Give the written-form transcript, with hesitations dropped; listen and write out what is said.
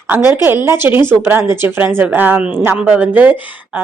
அங்கே இருக்க எல்லா செடியும் சூப்பராக இருந்துச்சு ஃப்ரெண்ட்ஸ். நம்ம வந்து